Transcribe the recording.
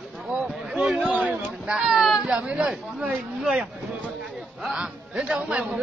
Đại này bây giờ mới đây. Người à? Đến cho mày.